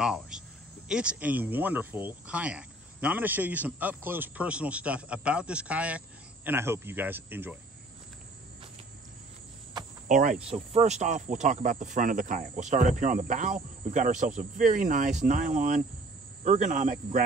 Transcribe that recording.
It's a wonderful kayak. Now I'm going to show you some up-close personal stuff about this kayak, and I hope you guys enjoy. All right, so first off, we'll talk about the front of the kayak. We'll start up here on the bow. We've got ourselves a very nice nylon ergonomic grab.